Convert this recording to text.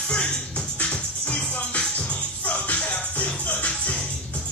Free, free from the chains, from captivity.